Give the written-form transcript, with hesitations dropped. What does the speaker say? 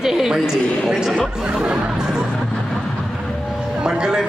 ไม่จริง ไม่จริง มันก็เลย